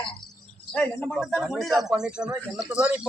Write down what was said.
ஏய், என்ன பண்ணத்தானே சொல்லிடுறேன். பண்ணிட்டேன்னா என்னத்தை தான் நீ.